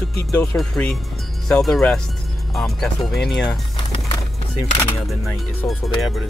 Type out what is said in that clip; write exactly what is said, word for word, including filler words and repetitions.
To keep those for free, sell the rest. Um, Castlevania Symphony of the Night is also there, but